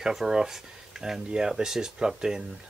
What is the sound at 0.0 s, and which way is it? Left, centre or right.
Speech, centre.